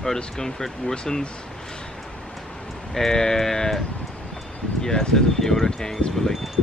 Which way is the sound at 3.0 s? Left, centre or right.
Centre.